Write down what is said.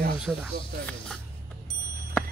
Sŭt.